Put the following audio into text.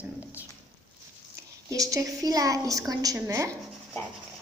Jeszcze chwila i skończymy. Tak.